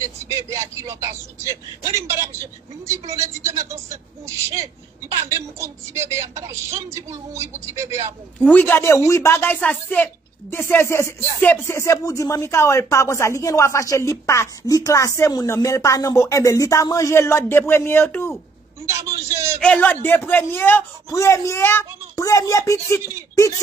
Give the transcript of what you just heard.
Ti bebe a kilòt a soutyen. Mwen di m pa tap janm, m di Blondedy te mèt ansent pou chen, m pa menm konn ti bebe a, m pa tap janm di pou l mouri pou ti bebe a mouri. Wi gade wi bagay sa se pou di manmi Carole pa konsa li gen dwa fache li pa li klase moun nan men l pa nan bon enben li ta manje lòt 2 premye yo tou. M ta manje. E lòt 2 premye yo, premye a, premye pitit.